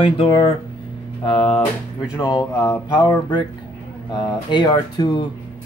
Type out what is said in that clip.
Door, original power brick, AR2.